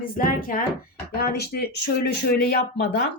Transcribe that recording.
Temizlerken yani işte şöyle şöyle yapmadan.